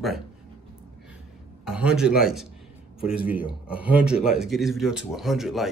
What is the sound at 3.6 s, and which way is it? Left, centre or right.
A man's voice, centre.